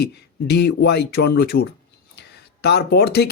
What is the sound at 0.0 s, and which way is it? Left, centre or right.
Speech, left.